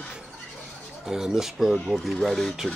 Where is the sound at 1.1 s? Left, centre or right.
Centre.